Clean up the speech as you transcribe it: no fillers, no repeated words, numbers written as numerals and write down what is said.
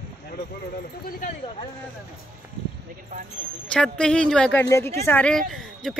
छत पे ही इंजॉय कर लिया क्योंकि सारे जो।